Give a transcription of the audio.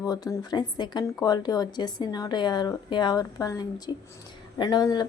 పోతుంది friends. Second quality వచ్చేసి 150 రూపాయల నుంచి 200.